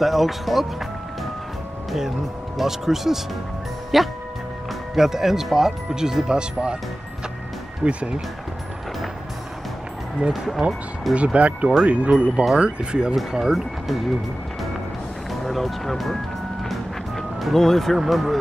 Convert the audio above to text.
The Elks Club in Las Cruces. Yeah. Got the end spot, which is the best spot, we think. And that's the Elks. There's a back door. You can go to the bar if you have a card and you are an Elks member. But only if you're a member of